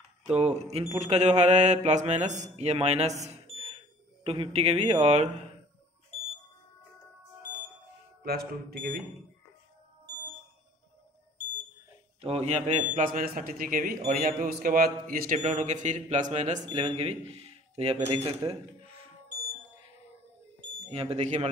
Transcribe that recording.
तो इनपुट का जो आ रहा है प्लस माइनस, ये -250 kV और +250 kV। तो यहाँ पे +-33 kV और यहाँ पे उसके बाद ये स्टेप डाउन होके फिर +-11 kV। तो यहाँ पे देख सकते हैं, यहाँ पे देखिए।